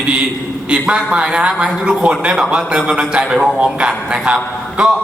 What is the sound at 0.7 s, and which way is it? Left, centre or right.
A man's voice, centre.